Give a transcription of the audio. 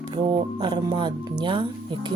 Про аромат дня, який